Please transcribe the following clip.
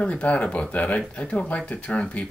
Really bad about that. I don't like to turn people.